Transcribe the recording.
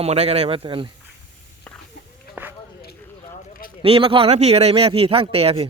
มองได้ก็ได้ว่าแต่ นี่มาคลองนะพี่ก็ได้แม่พี่ทางแต่พี่